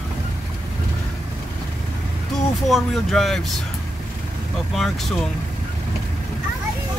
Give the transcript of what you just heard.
Two four-wheel drives of Mark Sung.